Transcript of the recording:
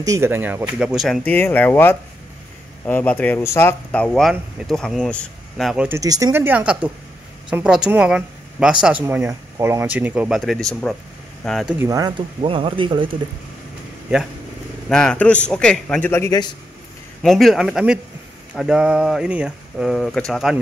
Katanya. Kalau 30 cm lewat baterai rusak, ketahuan itu hangus. Nah, kalau cuci steam kan diangkat tuh, semprot semua kan, basah semuanya kolongan sini kalau baterai disemprot. Nah, itu gimana tuh? Gua nggak ngerti kalau itu deh ya. Nah, terus oke, lanjut lagi guys. Mobil amit-amit ada ini ya, kecelakaan.